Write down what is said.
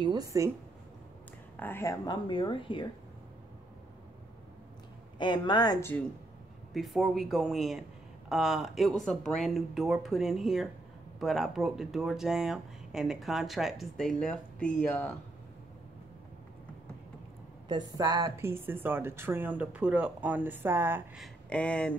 You will see I have my mirror here. And mind you, before we go in, it was a brand new door put in here, but I broke the door jamb, and the contractors, they left the side pieces or the trim to put up on the side, and